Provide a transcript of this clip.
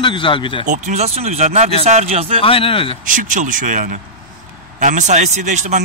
Da güzel bir de. Optimizasyon da güzel. Neredeyse Yani, her cihazda aynen öyle. Şık çalışıyor yani. Yani mesela S7'de işte ben